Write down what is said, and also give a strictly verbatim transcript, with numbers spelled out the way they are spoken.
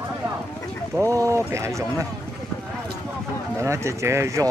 Bố cái hải giống này nó chỉ chế.